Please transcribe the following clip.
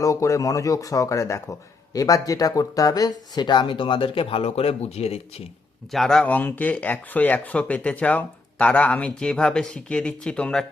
করে মনোযোগ সহকারে দেখো। এবার যেটা করতে হবে সেটা আমি তোমাদেরকে ভালো করে বুঝিয়ে দিচ্ছি। যারা অঙ্কে 100-য় 100 পেতে চাও তারা আমি যেভাবে শিখিয়ে দিচ্ছি তোমরা।